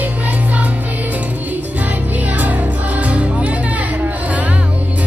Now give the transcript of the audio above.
Secrets of you, each night we are apart. Remember.